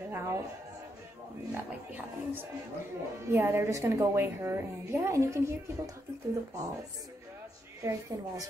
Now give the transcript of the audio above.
Out. That might be happening, so yeah, they're just gonna go weigh her, and yeah, and you can hear people talking through the walls. Very thin walls.